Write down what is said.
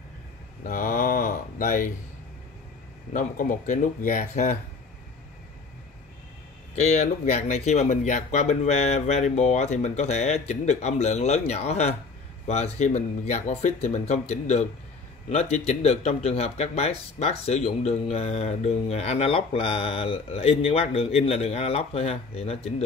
Đó, đây nó có một cái nút gạt ha. Cái nút gạt này khi mà mình gạt qua bên variable thì mình có thể chỉnh được âm lượng lớn nhỏ ha. Và khi mình gạt qua fix thì mình không chỉnh được. Nó chỉ chỉnh được trong trường hợp các bác sử dụng đường analog là in nha các bác, đường in là đường analog thôi ha, thì nó chỉnh được.